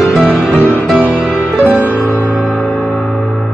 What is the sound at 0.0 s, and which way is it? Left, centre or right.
Music, centre.